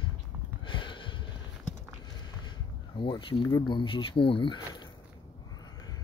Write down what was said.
I watched some good ones this morning.